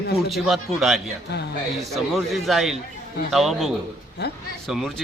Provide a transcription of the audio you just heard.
पुढची बात पुढं आली आता. ही समोरची जाईल तेव्हा बघू. समोरची.